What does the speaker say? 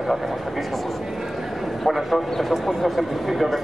Lo hacemos aquí seguro. Bueno, esos puntos en principio que